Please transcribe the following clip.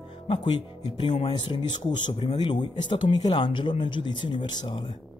Ma qui il primo maestro indiscusso prima di lui è stato Michelangelo nel Giudizio Universale.